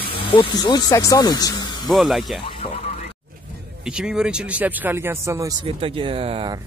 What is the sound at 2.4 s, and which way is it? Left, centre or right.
Speech, left.